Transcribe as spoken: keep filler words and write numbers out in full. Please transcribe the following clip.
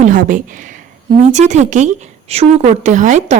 হবে। নিচে থেকেই শুরু করতে হয়।